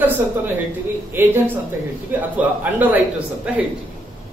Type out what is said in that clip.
ಅಂತಾನು ಹೇಳ್ತೀವಿ, ಏಜೆಂಟ್ಸ್ ಅಂತ ಹೇಳ್ತೀವಿ, ಅಥವಾ ಅಂಡರ್ ರೈಟರ್ಸ್ ಅಂತ ಹೇಳ್ತೀವಿ.